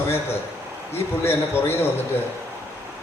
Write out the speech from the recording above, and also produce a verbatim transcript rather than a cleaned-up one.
സമയത്ത് ഈ പുള്ളി എന്നെ പുറകിൽ വന്നിട്ട്.